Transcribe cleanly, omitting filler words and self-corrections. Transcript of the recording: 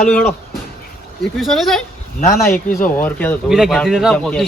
આલુ હેડો. 2100 નહીં થાય? ના ના, 2100 100 રૂપિયા તો બીજા ઘેરથી લેતા આવો.